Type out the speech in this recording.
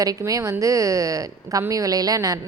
வரைக்குமே வந்து கம்மி விலையில்.